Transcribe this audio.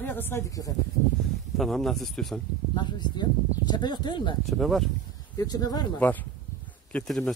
Buraya kısaydık yok hep. Tamam, nasıl istiyorsan. Nasıl istiyorsun? Çepe yok değil mi? Çepe var. Yok, çepe var mı? Var. Getireyim ben.